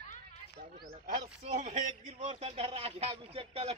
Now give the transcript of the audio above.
अरे सोम एक दिन मोर सल डर आ गया, आगू चक्का।